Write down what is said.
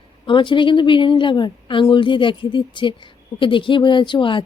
আমার ছেলে কিন্তু বিরিয়ানি লাভার, আঙুল দিয়ে দেখিয়ে দিচ্ছে, ওকে দেখেই বোঝা যাচ্ছে ও।